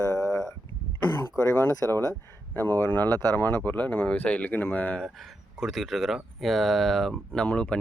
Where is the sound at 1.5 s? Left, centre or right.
Left.